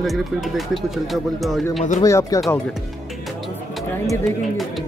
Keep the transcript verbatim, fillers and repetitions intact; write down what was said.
लग रही, फिर भी देखते कुछ हल्का फुल्का हो जाए। मजहर भाई आप क्या खाओगे? जाएंगे देखेंगे।